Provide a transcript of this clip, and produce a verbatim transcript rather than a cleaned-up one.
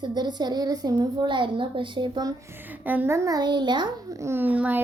ഇതൊരു ചെറിയൊരു സ്വിമ്മിംഗ് പൂളായിരുന്നു. പക്ഷേ ഇപ്പം എന്താണെന്നറിയില്ല, മഴ.